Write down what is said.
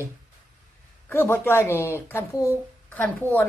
คือพ่อจ้อยนี่ คันผู้